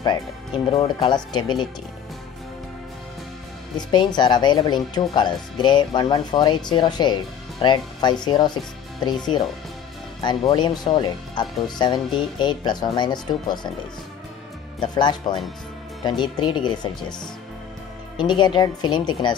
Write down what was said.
Spread, improved color stability. These paints are available in two colors, grey 11480 shade, red 50630, and volume solid up to 78 plus or minus 2%. The flash points 23 degrees Celsius. Indicated film thickness.